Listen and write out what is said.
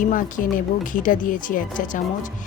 মাখিয়ে নেব। ঘিটা দিয়েছি 1 চা চামচ।